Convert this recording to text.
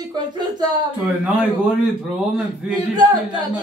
To je najgori problem fizički.